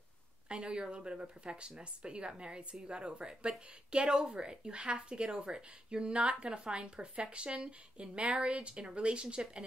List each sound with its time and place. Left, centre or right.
0.5 s speech: right